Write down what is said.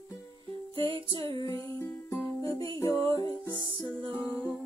Victory will be yours alone.